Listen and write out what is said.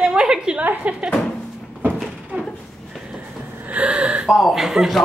Moi oculaire. Fort, faut que.